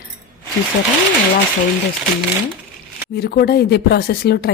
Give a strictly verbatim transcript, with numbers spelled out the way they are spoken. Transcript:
చూసారా ఎలా సౌండ్ వస్తున్నాయో? మీరు కూడా ఇదే ప్రాసెస్లో ట్రై.